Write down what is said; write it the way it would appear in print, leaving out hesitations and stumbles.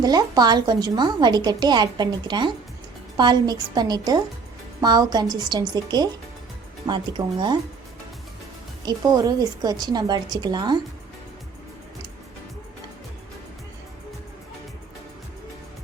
இதில் பால் கொஞ்சமாக வடிகட்டி ஆட் பண்ணிக்கிறேன். பால் மிக்ஸ் பண்ணிவிட்டு மாவு கன்சிஸ்டன்சிக்கு மாற்றிக்கோங்க. இப்போது ஒரு விஸ்க் வச்சு நம்ம அடிச்சுக்கலாம்.